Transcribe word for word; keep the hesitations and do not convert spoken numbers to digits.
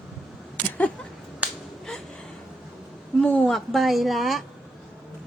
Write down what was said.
หมวกใบละ